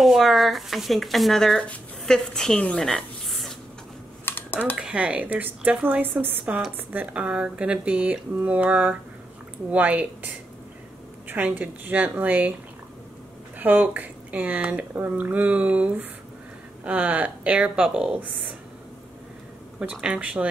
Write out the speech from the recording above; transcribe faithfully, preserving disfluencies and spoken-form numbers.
For, I think, another fifteen minutes. Okay, there's definitely some spots that are gonna be more white. Trying to gently poke and remove uh, air bubbles, which actually